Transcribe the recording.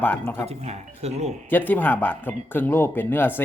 บาทเนาะครับ 75 ครึ่งโล 75 บาทครับ ครึ่งโลเป็นเนื้อ